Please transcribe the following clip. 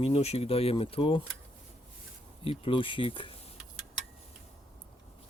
Minusik dajemy tu i plusik.